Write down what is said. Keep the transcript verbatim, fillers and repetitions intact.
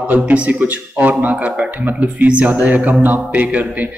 गलती से कुछ और ना कर बैठे, मतलब फ़ीस ज़्यादा या कम ना पे कर दें।